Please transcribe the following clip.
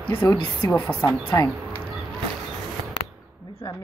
Gye sɛ wode si hɔ for some time.